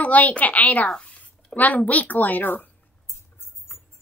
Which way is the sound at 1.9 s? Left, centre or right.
Left.